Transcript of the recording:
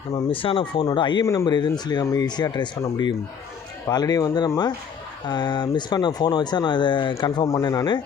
நம்ம மிஸ் ஆன ஃபோனோட ஐஎம்இ நம்பர் எதுன்னு சொல்லி நம்ம ஈஸியாக ட்ரேஸ் பண்ண முடியும். இப்போ ஆல்ரெடி வந்து நம்ம மிஸ் பண்ண ஃபோனை வச்சு நான் இதை கன்ஃபார்ம் பண்ணேன் நான்.